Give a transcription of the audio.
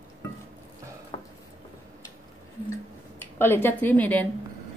Có lẽ chắc tí mì đen.